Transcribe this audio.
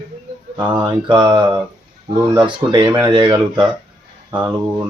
ఇంకా నువ్వు తలుచుకుంటే ఏమైనా చేయగలుగుతా, నువ్వు.